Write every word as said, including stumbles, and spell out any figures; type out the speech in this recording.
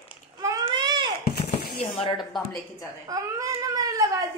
Mummy ये हमारा डब्बा हम लेके जा रहे हैं। मम्मी ने मैंने लगा।